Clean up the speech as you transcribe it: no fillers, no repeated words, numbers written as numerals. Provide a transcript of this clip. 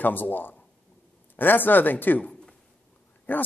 comes along. And that's another thing too. You know how